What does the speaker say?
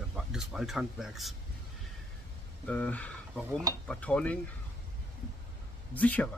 Des Waldhandwerks. Warum Batoning sicherer